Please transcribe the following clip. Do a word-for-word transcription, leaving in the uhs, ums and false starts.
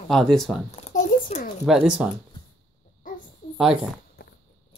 Oh, this one. No, this one. What about this one? Okay.